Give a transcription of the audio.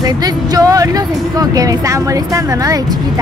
Entonces yo lo sentí como que me estaba molestando, ¿no? De chiquita.